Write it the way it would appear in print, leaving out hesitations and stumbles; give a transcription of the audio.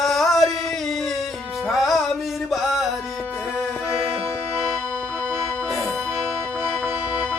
নারী স্বামীর বাড়িতে।